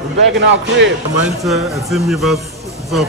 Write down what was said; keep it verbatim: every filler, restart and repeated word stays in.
We're back in our crib. Er meinte, erzähl mir was. So.